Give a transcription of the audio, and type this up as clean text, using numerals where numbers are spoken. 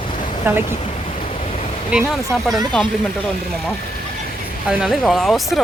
தலைக்கு. இல்லைன்னா அந்த சாப்பாடு வந்து காம்ப்ளிமெண்ட்டோட வந்துருமாமா. அதனால அவசர.